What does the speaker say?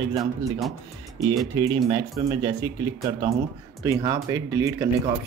Example दिखाऊं, ये 3D Max पे मैं जैसे ही क्लिक करता हूँ तो यहाँ पे डिलीट करने का ऑप्शन।